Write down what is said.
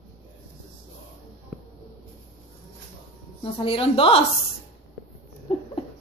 Nos salieron dos.